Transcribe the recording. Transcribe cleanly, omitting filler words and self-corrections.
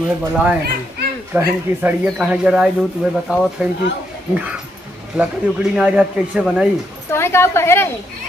तुम्हें बुलाए हैं, कहें कि सड़िए कहाँ जराए दो, तुम्हें बतावत हैं कि लकड़ी उकड़ी ना रहत, कैसे बनाई? तोहे का कहे रहे?